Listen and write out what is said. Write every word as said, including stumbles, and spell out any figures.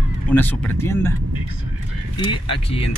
Una super tienda. Y aquí en